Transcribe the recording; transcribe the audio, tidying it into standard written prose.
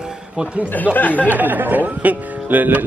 For things to not be hidden, bro. Look.